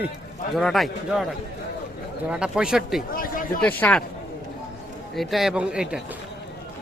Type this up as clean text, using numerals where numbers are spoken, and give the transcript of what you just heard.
জোড়াটাই? জোড়াটা। জোড়াটা 65, দুটো 60, এটা এবং এটা।